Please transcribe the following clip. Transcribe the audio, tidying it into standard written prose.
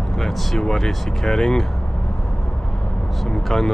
Let's see what is he carrying. Some kind